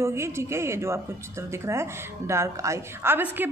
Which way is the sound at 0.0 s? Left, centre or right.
Right.